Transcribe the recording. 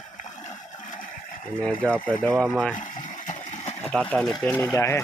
અને જો આપણે દવામાં આ ટાટાની પેનિડા છે.